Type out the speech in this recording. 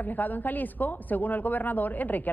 Reflejado en Jalisco, según el gobernador Enrique.